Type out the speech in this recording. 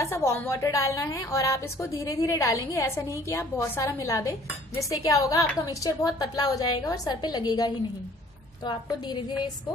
सा warm water डालना है और आप इसको धीरे धीरे डालेंगे, ऐसा नहीं कि आप बहुत सारा मिला दें, जिससे क्या होगा आपका मिक्सचर बहुत पतला हो जाएगा और सर पे लगेगा ही नहीं। तो आपको धीरे धीरे इसको।